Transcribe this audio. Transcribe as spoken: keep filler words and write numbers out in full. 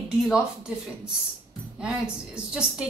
Deal of difference. Yeah, it's, it's just take.